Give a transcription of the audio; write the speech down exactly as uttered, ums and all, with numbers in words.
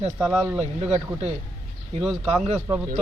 స్థలాల్లో ఇల్లు కట్టుకుంటే ఈరోజు కాంగ్రెస్ ప్రభుత్వం.